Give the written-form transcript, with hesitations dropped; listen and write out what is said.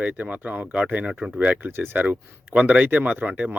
అయితే మాత్రం ఆమె ఘాటైనటువంటి వ్యాఖ్యలు చేశారు. కొందరైతే మాత్రం అంటే.